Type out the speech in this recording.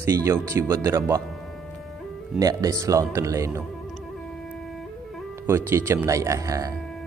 ស៊ីយកជីវិតរបស់អ្នកដែលស្លន់ទន្លេនោះធ្វើជាចំណីអាហារ។